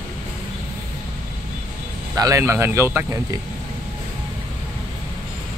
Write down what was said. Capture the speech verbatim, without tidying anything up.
Đã lên màn hình Gotech nha anh chị.